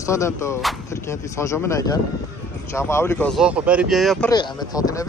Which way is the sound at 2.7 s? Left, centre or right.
Centre.